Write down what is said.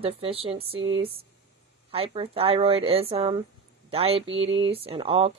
Deficiencies, hyperthyroidism, diabetes, and all.